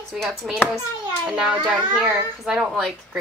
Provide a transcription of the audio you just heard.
So we got tomatoes, and now down here, because I don't like